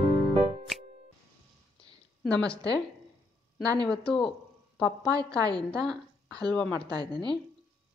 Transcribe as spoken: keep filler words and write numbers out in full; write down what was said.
ನಮಸ್ತೆ, ನಾನಿವತ್ತು ಪಪ್ಪಾಯಿ ಕಾಯಿಂದ ಹಲ್ವ ಮಾಡ್ತಾಯಿದ್ದೀನಿ.